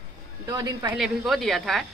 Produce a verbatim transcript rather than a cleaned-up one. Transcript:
दो दिन पहले भिगो दिया था।